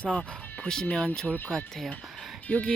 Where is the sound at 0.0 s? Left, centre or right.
Left.